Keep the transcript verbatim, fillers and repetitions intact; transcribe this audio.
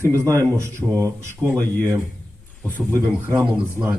Всі ми знаємо, що школа є особливим храмом знань.